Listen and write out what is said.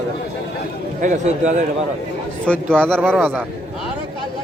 এটা 14,000, এটা 12,000। 14,000, 12,000।